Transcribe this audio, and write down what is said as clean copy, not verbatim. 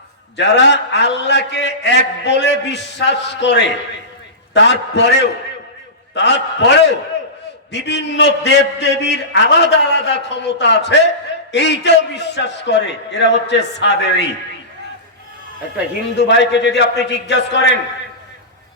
যারা আল্লাহকে এক বলে বিশ্বাস করে, তারপরেও বিভিন্ন দেবদেবীর আলাদা আলাদা ক্ষমতা আছে, এইটাও বিশ্বাস করে, এরা হচ্ছে সাবেরি। একটা হিন্দু ভাইকে যদি আপনি জিজ্ঞাসা করেন।